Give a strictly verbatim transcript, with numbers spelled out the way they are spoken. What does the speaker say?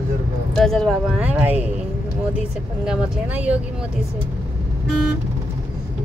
Dozer बाबा है भाई, मोदी से पंगा मत लेना, योगी मोदी से।